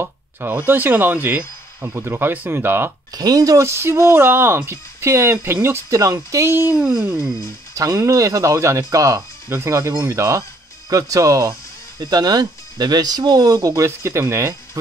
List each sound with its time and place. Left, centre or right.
0.0 s speech: right
3.2 s speech: right
3.6 s speech: right
5.9 s speech: right
6.5 s speech: right
6.8 s speech: centre
7.7 s speech: right
12.0 s speech: right